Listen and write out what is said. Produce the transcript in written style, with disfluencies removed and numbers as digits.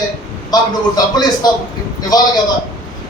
మాకు నువ్వు డబ్బులు ఇస్తావు, ఇవ్వాలి కదా.